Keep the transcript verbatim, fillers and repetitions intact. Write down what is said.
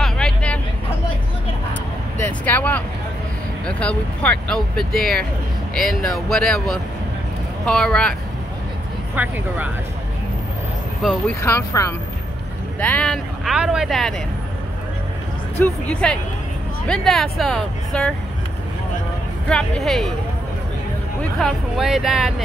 Right there. I'm like, look at how. That skywalk. Because we parked over there in the whatever Hard Rock parking garage. But we come from down, all the way down there. Two, you can't bend down some, sir. Drop your head. We come from way down there.